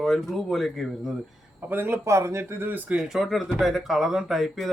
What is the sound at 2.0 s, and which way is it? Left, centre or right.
Speech, right.